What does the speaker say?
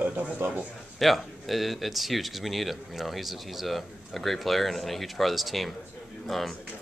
A double-double. Yeah, it's huge because we need him. You know, he's a great player and a huge part of this team.